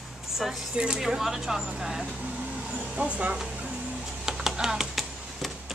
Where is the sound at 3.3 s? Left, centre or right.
Centre.